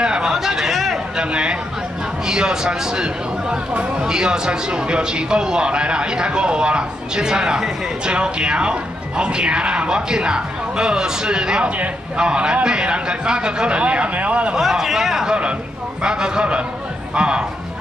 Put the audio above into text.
无？一个、两个，1、2、3、4、5，1、2、3、4、5、6、7，阁有哦，来啦，一台阁有啊啦，凊彩啦，最后行哦，好行啦，无要紧啦，2、4、6，哦，来八个人，八个客人尔，八个客人，八个客人，啊。